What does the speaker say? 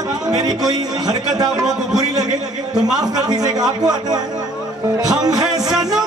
मेरी कोई हरकत आप लोगों को बुरी लगे तो माफ कर दीजिएगा। आपको आता है हम हैं सनम।